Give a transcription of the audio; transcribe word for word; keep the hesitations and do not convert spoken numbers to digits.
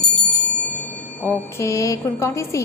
โอเค คุณกองที่ สี่